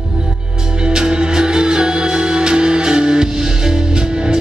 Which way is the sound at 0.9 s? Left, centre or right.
Right.